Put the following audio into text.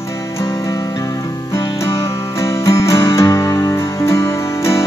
(no speech)